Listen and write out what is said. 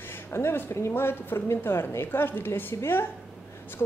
Она воспринимает фрагментарно. И каждый для себя